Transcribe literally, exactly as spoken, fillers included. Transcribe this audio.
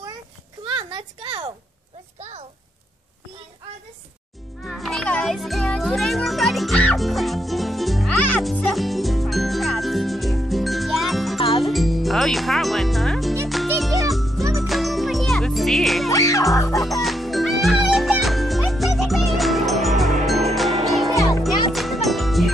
Come on, let's go. Let's go. These are the... Hey guys, and today we're finding ah, crabs. Crabs! We're finding crabs today. Yeah. Um. Oh, you caught one, huh? Yeah, yeah, yeah. Come over here. Let's see. Ah, it's basically. Yeah, now it's in the bucket.